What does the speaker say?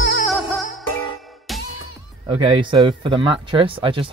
Okay, so for the mattress, I just